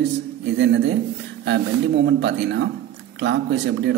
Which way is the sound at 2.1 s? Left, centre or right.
Right.